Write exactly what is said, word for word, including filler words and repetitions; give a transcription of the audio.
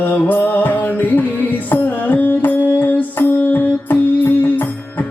Vani Saraswati.